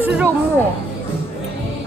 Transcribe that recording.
是肉末。